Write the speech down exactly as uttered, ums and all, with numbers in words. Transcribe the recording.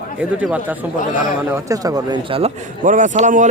এই দুটি বাচ্চার সম্পর্কে ধারণা নেওয়ার চেষ্টা করবেন ইনশাআল্লাহ। বড় ভাই, সালাম।